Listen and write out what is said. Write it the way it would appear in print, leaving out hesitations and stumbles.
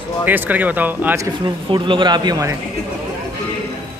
Test करके बताओ, आज के फूड ब्लॉगर आप ही हमारे।